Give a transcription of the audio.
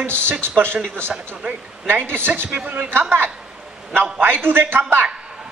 6% is the selection rate. 96 people will come back. Now, why do they come back?